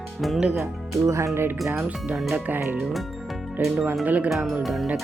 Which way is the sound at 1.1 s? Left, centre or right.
Right.